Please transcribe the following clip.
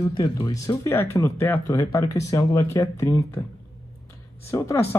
O T2. Se eu vier aqui no teto, eu reparo que esse ângulo aqui é 30. Se eu traçar